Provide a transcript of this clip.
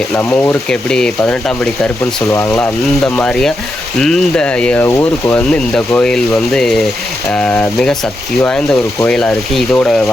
நம்ம ஊருக்கு எப்படி 18ஆம் படி கருப்புன்னு சொல்லுவாங்களோ அந்த மாதிரியே இந்த ஊருக்கு வந்து இந்த கோயில் வந்து மிக சக்தி வாய்ந்த ஒரு கோயிலாக இருக்குது. இதோட.